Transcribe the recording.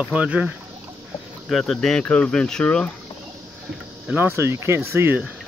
500. Got the Danco Ventura, and also you can't see it,